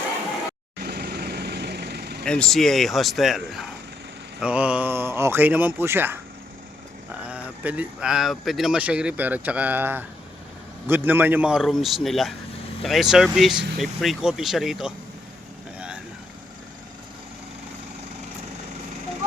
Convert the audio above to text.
MCA Hostel. Oo, okay naman po siya. Pwede naman siya i-repair at saka good naman yung mga rooms nila. Tsaka yung service, may free coffee siya rito. Ayan.